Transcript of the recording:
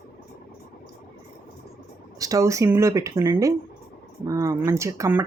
Stove సిమ్లో పెట్టుకునండి. మంచిగా కమ్మటి.